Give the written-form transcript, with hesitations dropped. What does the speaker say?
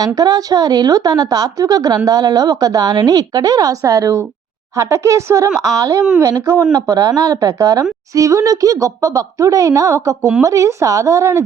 శంకరాచార్యులు తన తాత్విక గ్రంథాలలో ఒక దానిని ఇక్కడే రాశారు. హటకేశ్వరం ఆలయం వెనుక ఉన్న పురాణాల ప్రకారం శివునికి గొప్ప భక్తుడైన ఒక కుమ్మరి సాధారణ